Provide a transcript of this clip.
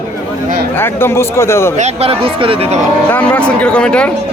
হ্যাঁ। একদম বুঝ করে দেওয়া যাবে। একবারে বুঝ করে দিতে পারবো। দাম রাখছেন কিরকম এটার?